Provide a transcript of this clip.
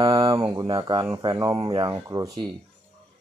Menggunakan Venom yang glossy.